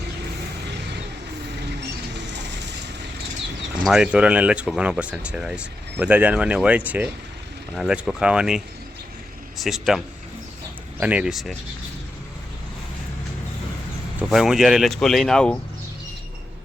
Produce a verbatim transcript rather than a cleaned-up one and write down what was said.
મારી તોરલને લચકો ઘણો પસંદ છે ગાઈસ. બધા જાનવરને હોય જ છે, પણ આ લચકો ખાવાની સિસ્ટમ અનેરી છે. તો ભાઈ, હું જ્યારે લચકો લઈને આવું.